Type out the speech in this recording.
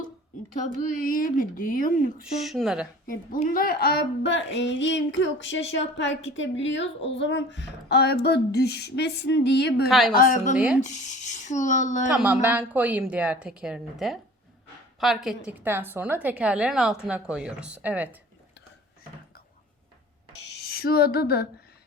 Tabloyu mi diyorum yoksa? Şunları. Bunlar araba diyelim ki yokuş aşağı park edebiliyoruz. O zaman araba düşmesin diye böyle arabanın Kaymasın diye. şuralarına. Tamam, ben koyayım diğer tekerini de. Park ettikten sonra tekerlerin altına koyuyoruz. Evet. Şurada da.